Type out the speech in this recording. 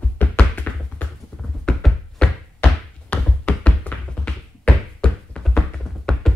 (no speech)